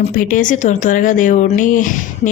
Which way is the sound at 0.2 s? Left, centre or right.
Left.